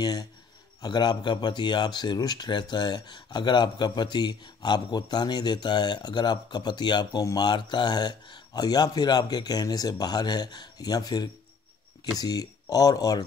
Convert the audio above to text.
है, अगर आपका पति आपसे रुष्ट रहता है, अगर आपका पति आपको ताने देता है, अगर आपका पति आपको मारता है और या फिर आपके कहने से बाहर है, या फिर किसी और औरत।